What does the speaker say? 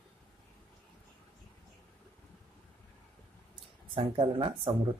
సంకలన సమృద్ధి.